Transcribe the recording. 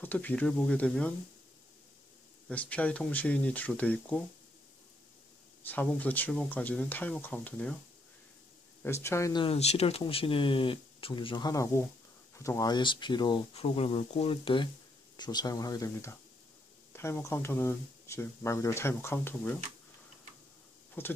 포트 B를 보게 되면 SPI 통신이 주로 되어 있고 4번부터 7번까지는 타이머 카운터네요. SPI는 serial 통신의 종류 중 하나고 보통 ISP로 프로그램을 꼬을 때 주로 사용을 하게 됩니다. 타이머 카운터는 이제 말 그대로 타이머 카운터고요. 포트